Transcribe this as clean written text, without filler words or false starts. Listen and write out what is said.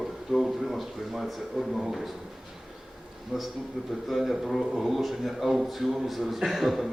Хто утримався, приймається одноголосно. Наступне питання про оголошення аукціону за результатами.